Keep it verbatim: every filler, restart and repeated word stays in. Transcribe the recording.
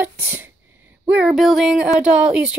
We're building a doll Easter.